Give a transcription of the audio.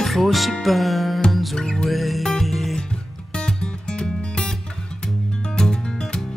Before she burns away.